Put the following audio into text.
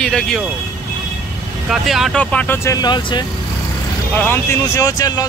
देखियौ कते आटो पाटो चलि रहल छै और हम तीनू सेहो चलि रहल।